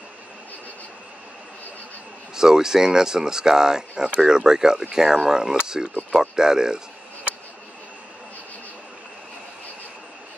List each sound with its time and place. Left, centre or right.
2.3 s speech: centre